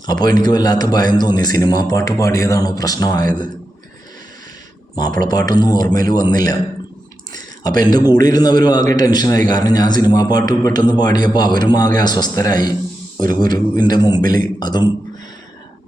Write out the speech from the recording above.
അപ്പോൾ എനിക്ക് വല്ലാത്ത ഭയം തോന്നി, സിനിമാ പാട്ട് പാടിയതാണോ പ്രശ്നമായത്? മാപ്പിളപ്പാട്ടൊന്നും ഓർമ്മയിൽ വന്നില്ല. അപ്പോൾ എന്റെ കൂടെ ഇരുന്നവരും ആകെ ടെൻഷനായി. കാരണം ഞാൻ സിനിമാ പാട്ട് പെട്ടെന്ന് പാടിയപ്പോൾ അവരും ആകെ അസ്വസ്ഥരായി. ഒരു ഗുരുവിന്റെ മുമ്പിൽ, അതും.